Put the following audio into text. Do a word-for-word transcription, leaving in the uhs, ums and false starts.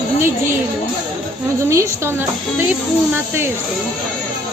В неділю. Розумієш, то на типу на тиждень.